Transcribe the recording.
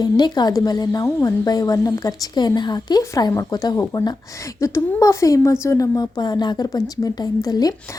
ಎಣ್ಣೆ ಕಾದ ಮೇಲೆ ನಾವು one by one ನಮ್ಮ ಕರ್ಚಿಕಾಯನ್ನು ಹಾಕಿ ಫ್ರೈ ಮಾಡ್ಕೋತಾ ಹೋಗೋಣ. ಇದು ತುಂಬ ಫೇಮಸ್ಸು ನಮ್ಮ ನಾಗರ ಪಂಚಮಿ ಟೈಮ್ದಲ್ಲಿ.